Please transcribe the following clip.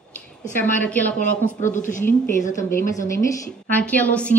Esse armário aqui, ela coloca uns produtos de limpeza também, mas eu nem mexi. Aqui a loucinha.